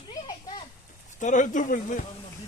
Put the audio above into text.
Второй дубль мы.